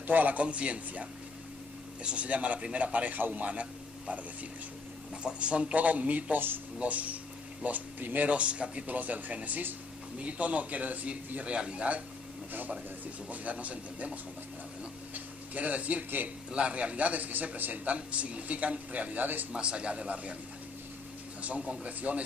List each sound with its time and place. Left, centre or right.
0.0 s speech: right
0.4 s a man's voice: right
2.0 s a man's voice: right
5.2 s a man's voice: right
7.6 s speech: right
8.3 s a man's voice: right
8.9 s speech: right
10.1 s a man's voice: right
13.3 s a man's voice: right
15.1 s a man's voice: right
17.8 s a man's voice: right
19.5 s speech: right
21.4 s a man's voice: right